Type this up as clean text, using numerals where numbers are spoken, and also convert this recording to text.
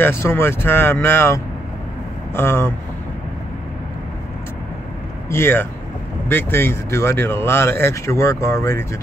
Got so much time now. Yeah, big things to do. I did a lot of extra work already today.